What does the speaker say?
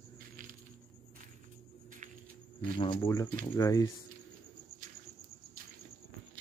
Mga bulak na guys.